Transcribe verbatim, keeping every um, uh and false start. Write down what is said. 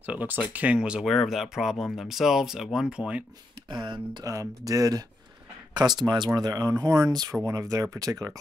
So it looks like King was aware of that problem themselves at one point and um, did customize one of their own horns for one of their particular